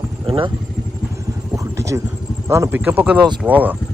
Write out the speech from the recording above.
എന്നാ ഇടിച്ച് അതാണ് പിക്കപ്പൊക്കെ എന്താ സ്ട്രോങ്ങാ.